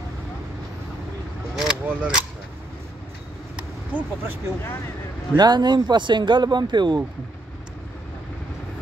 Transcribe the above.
غوا لرې شه. ټول په برش پې وکړو. نه نه، په سنګل به هم پې وکړو.